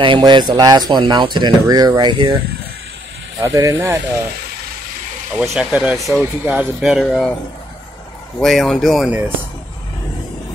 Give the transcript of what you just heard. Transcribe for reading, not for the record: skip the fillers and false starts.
Same way as the last one, mounted in the rear right here. Other than that, I wish I could have showed you guys a better way on doing this.